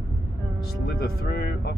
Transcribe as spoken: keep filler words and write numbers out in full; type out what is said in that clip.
Slither through.